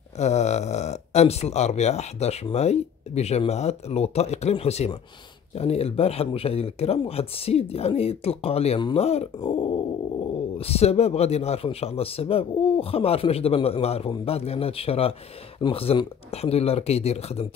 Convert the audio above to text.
أمس الأربعاء 11 ماي بجماعة لوطا إقليم حسيمة. يعني البارحة المشاهدين الكرام واحد السيد يعني طلقوا عليه النار، والسبب غادي نعرفوا إن شاء الله السبب، وخا ما عرفناش دابا نعرفوا من بعد، لأن هذا الشيء راه المخزن الحمد لله راه كيدير خدمته.